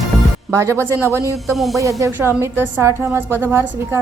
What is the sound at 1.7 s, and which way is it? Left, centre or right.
Speech, right.